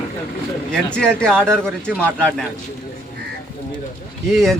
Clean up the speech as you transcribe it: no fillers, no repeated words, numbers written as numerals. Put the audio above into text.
NCLT order గురించి మాట్లాడినాను. ఈ